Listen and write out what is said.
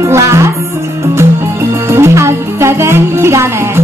Last, we have Feven Kidane.